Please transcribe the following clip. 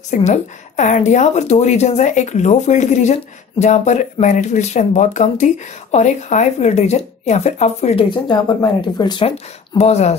Signal. And यहाँ पर दो रीजन्स हैं, एक लो फील्ड की रीजन जहाँ पर magnetic field strength बहुत कम थी और एक high field reason या फिर up field reason जहाँ पर magnetic field strength बहुत ज़्यादा।